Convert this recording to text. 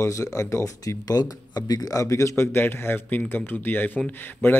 Of the bug, a biggest bug that have been come to the iPhone. But